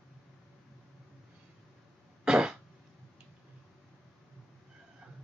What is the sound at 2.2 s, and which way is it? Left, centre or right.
Cough, centre.